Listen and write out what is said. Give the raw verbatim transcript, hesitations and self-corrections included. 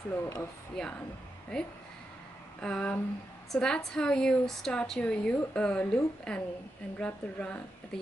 Flow of yarn, right? Um, so that's how you start your u, uh, loop and, and wrap the, the